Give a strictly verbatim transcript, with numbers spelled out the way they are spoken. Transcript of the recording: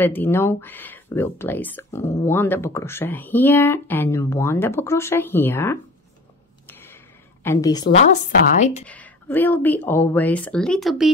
Already know, we'll place one double crochet here and one double crochet here, and this last side will be always a little bit.